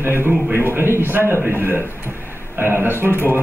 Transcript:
Группа его коллеги сами определят, насколько он.